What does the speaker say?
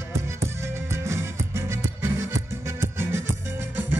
(no speech)